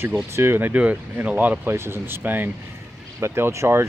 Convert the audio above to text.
Portugal too, and they do it in a lot of places in Spain, but they'll charge